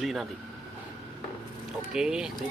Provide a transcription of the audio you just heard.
Beli nanti. Oke.